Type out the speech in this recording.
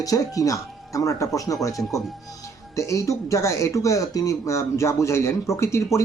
কিনা, এমন একটা প্রশ্ন করেছেন কবি। তো এইটুক জায়গায় এটুকু তিনি যা বুঝাইলেন, প্রকৃতির।